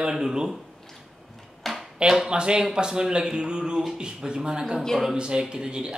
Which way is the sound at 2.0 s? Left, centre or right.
Centre.